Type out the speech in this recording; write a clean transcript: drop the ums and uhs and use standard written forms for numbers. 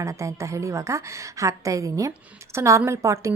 ಕಾಣುತ್ತೆ ಅಂತ ಹೇಳಿ ಇವಾಗ ಹಾಕ್ತಾಯಿದ್ದೀನಿ. So normal potting.